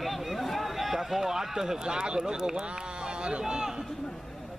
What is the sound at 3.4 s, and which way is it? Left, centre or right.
Speech, right.